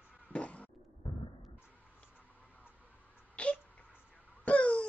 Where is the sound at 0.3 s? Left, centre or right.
Left.